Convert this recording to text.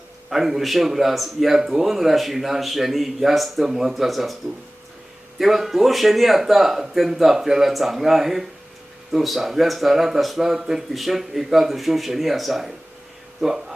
आणि वृषभ रास या दोन राशींना शनी जास्त महत्त्वाचा असतो. तेव्हा तो शनी आता अत्यंत आपल्याला चांगला आहे. तो सहाव्या स्थानात असला तर तिशट एकादशो शनी असा आहे तो.